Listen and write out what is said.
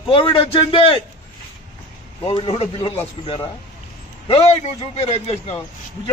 Covid వచ్చింది, Covid కూడా బిల్లులు రాసుకున్నారా? నువ్వు చూపారు ఏం చేసినావు?